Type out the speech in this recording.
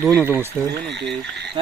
दोन होतो मस्त. दोन होते.